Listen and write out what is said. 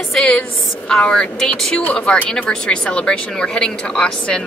This is our day 2 of our anniversary celebration. We're heading to Austin.